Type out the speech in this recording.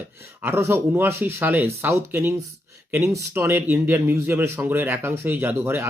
1879 সালে south কেনিংস্টনের Indian মিউজিয়ামের সংগ্রহের একাংশ এই জাদুঘরে।